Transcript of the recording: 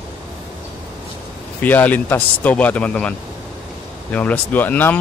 Via lintas Toba teman-teman. 1526.